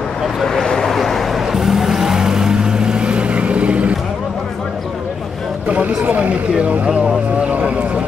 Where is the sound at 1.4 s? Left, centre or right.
Centre; by 3.9 s right.